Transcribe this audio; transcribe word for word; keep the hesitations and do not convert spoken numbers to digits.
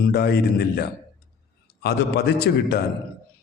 ഉണ്ടായിരുന്നില്ല. അത് പതിച്ചു കിട്ടാൻ.